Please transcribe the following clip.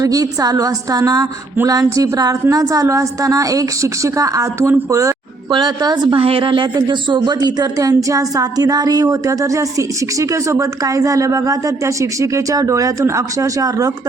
गीत चालू असताना, मुलांची प्रार्थना चालू असताना एक शिक्षिका आतून पळत पळतच बाहेर आल्या. त्यांच्यासोबत इतर त्यांच्या साथीदारी होत्या. तर त्या शिक्षिकेसोबत काय झालं बघा. तर त्या शिक्षिकेच्या डोळ्यातून अक्षरशः रक्त.